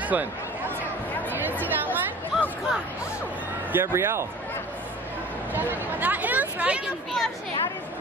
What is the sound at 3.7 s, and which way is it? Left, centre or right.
Speech, right.